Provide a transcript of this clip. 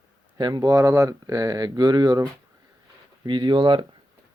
Hem bu aralar görüyorum videolar.